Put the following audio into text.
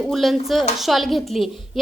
उलनचं shawl घेतली.